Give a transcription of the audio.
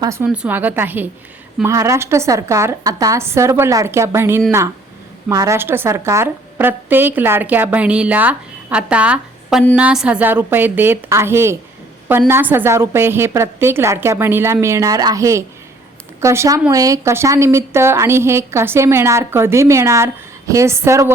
पासून स्वागत आहे. महाराष्ट्र सरकार आता सर्व लाडक्या बहिणींना, महाराष्ट्र सरकार प्रत्येक लाडक्या बहिणीला आता 50,000 रुपये देत आहे. 50,000 रुपये हे प्रत्येक लाडक्या बहिणीला मिळणार आहे. कशामुळे, कशानिमित्त आणि हे कसे मिळणार, कधी मिळणार, हे सर्व.